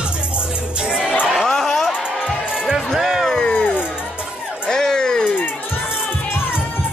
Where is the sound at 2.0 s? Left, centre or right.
Right.